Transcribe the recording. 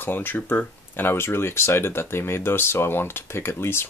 Clone Trooper, and I was really excited that they made those, so I wanted to pick at least